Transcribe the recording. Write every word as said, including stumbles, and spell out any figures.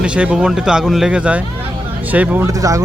সেই ভবনটিতে আগুন লেগে যায়। সেই ভবনটিতে আগুন।